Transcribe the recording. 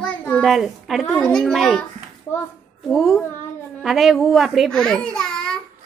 உடல். அடுத்து உண்மை. உ, அதே ஊ அப்படியே போடு.